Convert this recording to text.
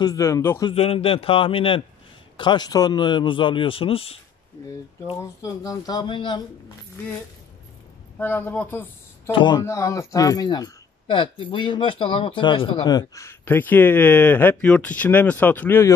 9 dönüm. 9 dönümden tahminen kaç ton muz alıyorsunuz? 9 tondan tahminen bir herhalde 30 ton alır tahminen. Evet, bu 25 dolar, 35 dolar. Evet. Peki hep yurt içinde mi satılıyor?